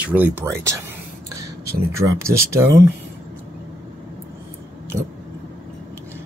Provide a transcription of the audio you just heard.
It's really bright. So let me drop this down. Oh.